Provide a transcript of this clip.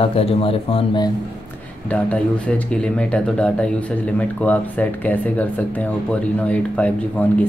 है जो हमारे फ़ोन में डाटा यूसेज की लिमिट है, तो data usage limit को आप सेट कैसे कर सकते हैं Oppo Reno 8 5G phone की।